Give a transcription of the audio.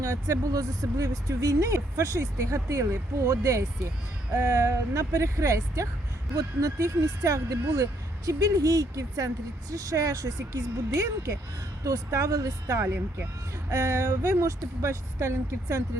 Це було з особливістю війни. Фашисти гатили по Одесі на перехрестях, от на тих місцях, де були чи бельгійки в центрі, чи ще щось, якісь будинки, то ставили сталінки. Ви можете побачити сталінки в центрі.